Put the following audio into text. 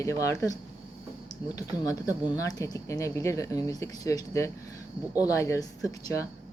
Vardır. Bu tutulmada da bunlar tetiklenebilir ve önümüzdeki süreçte de bu olayları sıkça